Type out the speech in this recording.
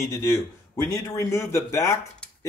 Need to do. We need to remove the back.